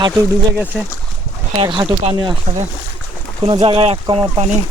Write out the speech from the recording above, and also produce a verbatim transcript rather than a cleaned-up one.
হাঁটু ডুবে গেছে, এক হাঁটু পানি আসলে কোনো জায়গায় এক কোমর পানি।